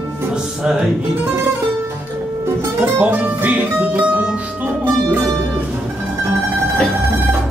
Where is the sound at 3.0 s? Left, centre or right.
Right.